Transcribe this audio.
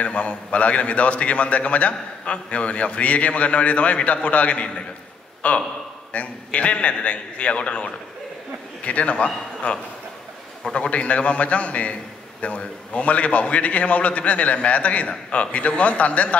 මම බලාගෙන මේ දවස් ටිකේ මම දැක්ක මචං. මේ නිකන් ෆ්‍රී එකේම කරන වැඩේ තමයි විටක් කොටාගෙන ඉන්න එක. ඔව්. දැන් කෙටෙන්නේ නැද්ද දැන් සීයා කොටනකොට? කෙටෙනවා. ඔව්. කොට කොට ඉන්න ගමන් මචං මේ දැන් ඔය නෝමල් එකේ පහුගිය ටිකේ එහෙම අවුලක් තිබුණේ මේ දැන් මෑතක ඉඳන්. හිටපු ගමන් දැන්.